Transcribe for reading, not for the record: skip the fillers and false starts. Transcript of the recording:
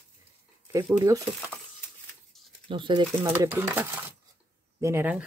Qué curioso. No sé de qué me habré pintado. De naranja.